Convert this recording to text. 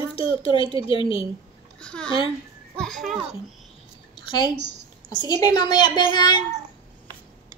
Have to write with your name. Ha? What? How? Okay. O, sige, be, mamaya, be, ha?